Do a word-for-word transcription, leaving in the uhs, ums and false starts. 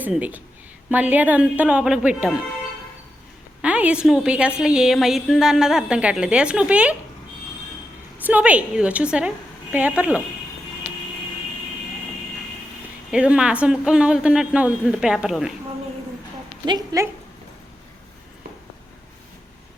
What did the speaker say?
మళ్ళీ అదంతా లోపలికి పెట్టాము. ఆ, ఈ స్నూపీకి అసలు ఏమవుతుంది అన్నది అర్థం కావట్లేదు. ఏ స్నూపీ, స్నూపీ, ఇదిగో చూసారా పేపర్లో ఏదో మాసం ముక్కలు నవ్వులుతున్నట్టు నవ్వులుతుంది పేపర్లని. లే లే.